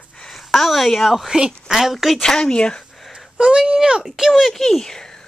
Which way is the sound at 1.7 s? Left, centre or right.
Centre.